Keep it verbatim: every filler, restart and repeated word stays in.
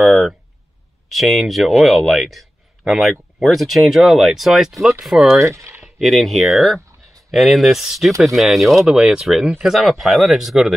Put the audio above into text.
Change oil light. I'm like, where's the change oil light? So I look for it in here, and in this stupid manual, the way it's written, 'cause I'm a pilot, I just go to the